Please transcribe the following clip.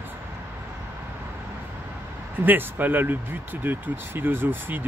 N'est-ce pas là le but de toute philosophie?